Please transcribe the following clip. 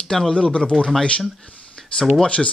Done a little bit of automation. So we'll watch as